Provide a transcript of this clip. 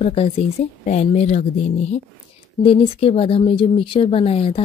प्रकार से इसे पैन में रख देने हैं। Then इसके बाद हमने जो मिक्सचर बनाया था।